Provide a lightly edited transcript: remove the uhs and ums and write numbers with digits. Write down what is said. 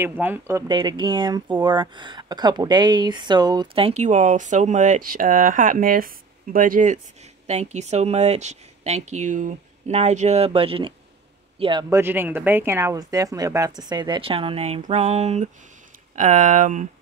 It won't update again for a couple days. So thank you all so much. Hot Mess Budgets, thank you so much. Thank you, Nyjah, Budgeting the Bacon. I was definitely about to say that channel name wrong.